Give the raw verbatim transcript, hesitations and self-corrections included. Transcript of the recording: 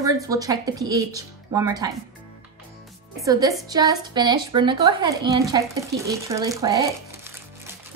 We'll check the pH one more time. So this just finished. We're gonna go ahead and check the pH really quick.